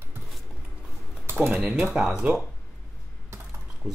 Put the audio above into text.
Come nel mio caso,